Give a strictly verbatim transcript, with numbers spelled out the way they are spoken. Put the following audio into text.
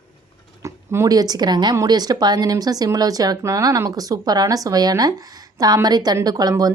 மூடி வச்சுக்கிறாங்க. மூடி வச்சுட்டு பதினஞ்சு நிமிஷம் சிம்மில் வச்சு இறக்கணுன்னா நமக்கு சூப்பரான சுவையான தாமரை தண்டு குழம்பு வந்து.